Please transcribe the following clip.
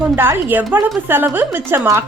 கொண்டால் எவ்வளவு செலவு மிச்சமாகும்?